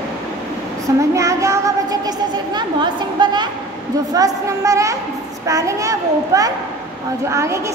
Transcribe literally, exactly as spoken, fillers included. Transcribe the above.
समझ में आ गया होगा बच्चों किस तरह से लिखना है, बहुत सिंपल है। जो फर्स्ट नंबर है स्पेलिंग है वो ऊपर, और जो आगे की।